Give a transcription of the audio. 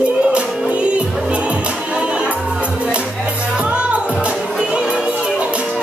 It's all for me.